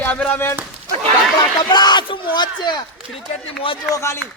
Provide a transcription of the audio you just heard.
Cameraman, કપડા કપડા, શું મોજ છે ક્રિકેટની મોજ જુઓ ખાલી.